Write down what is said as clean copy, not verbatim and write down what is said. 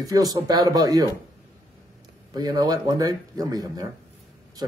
He feels so bad about you. But you know what? One day, you'll meet him there. So.